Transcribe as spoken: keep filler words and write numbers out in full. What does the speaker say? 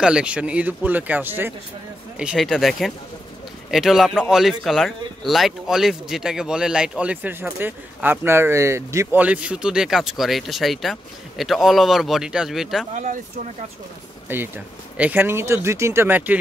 Collection Eid উপলক্ষে আসছে। এই শাড়িটা দেখেন, এটা হলো আপনার olive colour, light olive যেটাকে বলে, লাইট অলিভের সাথে আপনার ডিপ অলিভ সুতো দিয়ে কাজ করে এটা শাড়িটা। এটা অল ওভার বডিটা আসবে এটা। এইটা এখানে কিন্তু দুই তিনটা ম্যাটেরিয়াল।